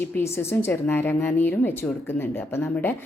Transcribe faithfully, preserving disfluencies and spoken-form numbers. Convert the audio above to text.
പീസസും ചെറുനാരങ്ങാ നീരും വെച്ച് കൊടുക്കുന്നുണ്ട്. അപ്പോൾ നമ്മുടെ